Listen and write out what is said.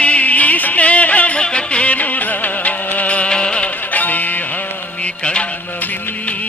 ఈ స్నేహమొకటేనురా, స్నేహాని కన్న.